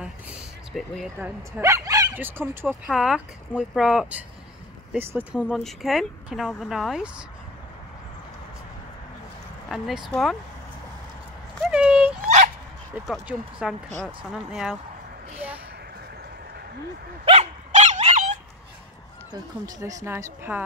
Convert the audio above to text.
It's a bit weird, that, isn't it? Just come to a park and we've brought this little munchkin, making all the noise. And this one. Lily! They've got jumpers and coats on, haven't they, El? Yeah. We've come to this nice park.